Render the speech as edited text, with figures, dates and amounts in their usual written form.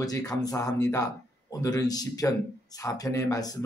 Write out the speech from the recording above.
아버지 감사합니다. 오늘은 시편 4편의 말씀을.